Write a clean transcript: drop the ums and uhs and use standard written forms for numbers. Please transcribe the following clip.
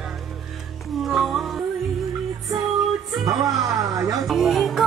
好啊，有。